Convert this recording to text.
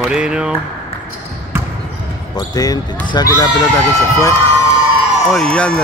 Moreno. Potente, saque la pelota que se fue orillando.